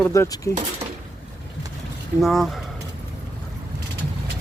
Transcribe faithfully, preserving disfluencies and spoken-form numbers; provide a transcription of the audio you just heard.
Mordeczki na.